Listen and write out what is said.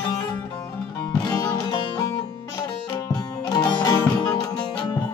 (no speech)